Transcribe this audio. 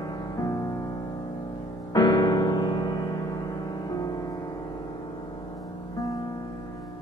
(no speech)